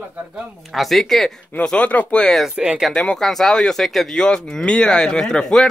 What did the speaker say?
Así que nosotros, pues, en que andemos cansados, yo sé que Dios mira nuestro esfuerzo.